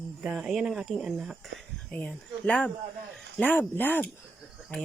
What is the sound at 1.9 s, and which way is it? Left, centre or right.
Speech, centre.